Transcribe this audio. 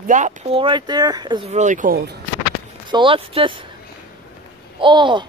That pool right there is really cold. So let's just, oh.